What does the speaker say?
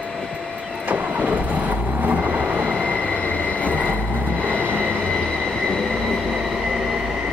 (no speech)